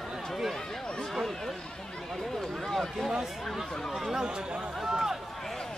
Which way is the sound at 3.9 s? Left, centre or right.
Centre.